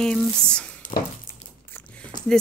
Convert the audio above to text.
This